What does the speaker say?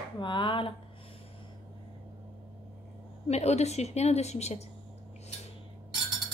Voilà. Mais au-dessus, bien au-dessus, Bichette.